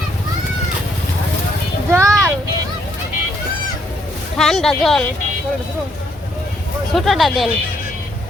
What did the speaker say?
জল, ঠান্ডা জল, ছোটটা দেন।